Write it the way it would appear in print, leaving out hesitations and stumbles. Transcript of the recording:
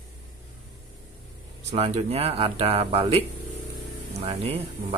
Selanjutnya ada balik. Nah, ini.